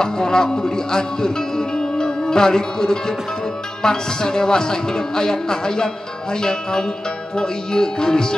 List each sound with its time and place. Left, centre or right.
0.0 s a man's voice: left